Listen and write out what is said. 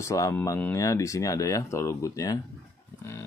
Lambangnya di sini ada ya, Thorogoodnya.